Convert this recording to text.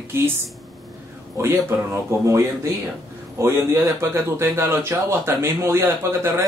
Kiss. Oye, pero no como hoy en día. Hoy en día, después que tú tengas los chavos, hasta el mismo día después que te